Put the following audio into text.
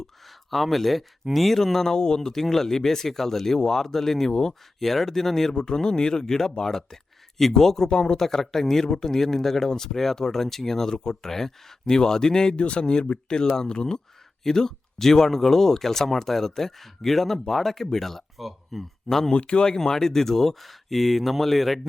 ಆಮೇಲೆ ನೀರನ್ನು ನಾವು ಒಂದು ತಿಂಗಳಲ್ಲಿ ಬೇಸಿಗೆ ಕಾಲದಲ್ಲಿ ವಾರದಲ್ಲಿ ನೀವು 2 ದಿನ ನೀರು ಬಿಟ್ರು ನೀರು ಗಿಡ ಬಾಡತ್ತೆ. ಈ ಗೋಕೃಪಾಮೃತ ಕರೆಕ್ಟಾಗಿ ನೀರು ಬಿಟ್ಟು ನೀರಿನ ಹಿಂದಗಡೆ ಒಂದು ಸ್ಪ್ರೇ ಅಥವಾ ಡ್ರಂಚಿಂಗ್ ಏನಾದರೂ ಕೊಟ್ಟರೆ ನೀವು 15 ದಿವಸ ನೀರು ಬಿಟ್ಟಿಲ್ಲ ಅಂದ್ರೂ ಇದು ಜೀವಾಣುಗಳು ಕೆಲಸ ಮಾಡ್ತಾ ಇರುತ್ತೆ, ಗಿಡನ ಬಾಡಕ್ಕೆ ಬಿಡಲ್ಲ. ನಾನು ಮುಖ್ಯವಾಗಿ ಮಾಡಿದ್ದಿದ್ದು ಈ ನಮ್ಮಲ್ಲಿ ರೆಡ್.